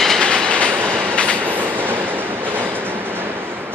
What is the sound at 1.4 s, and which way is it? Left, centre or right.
Train, right.